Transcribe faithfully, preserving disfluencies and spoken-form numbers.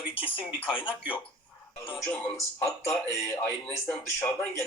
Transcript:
Tabii kesin bir kaynak yok. Yardımcı olmanız, hatta e, ailenizden dışarıdan gelen.